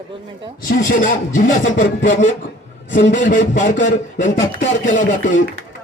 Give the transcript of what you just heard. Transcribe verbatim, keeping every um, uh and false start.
शिवसेना जिल्हा संपर्क प्रमुख संदेशभाई पारकर यांचा सत्कार केला जातोय.